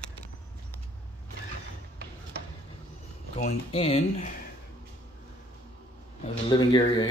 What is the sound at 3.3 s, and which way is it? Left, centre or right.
Speech, centre.